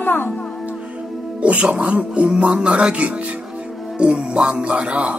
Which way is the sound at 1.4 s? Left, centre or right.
Right.